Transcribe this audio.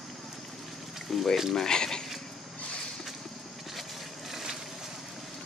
វែងម៉ែ។